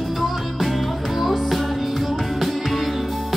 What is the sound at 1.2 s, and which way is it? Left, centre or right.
Music, centre.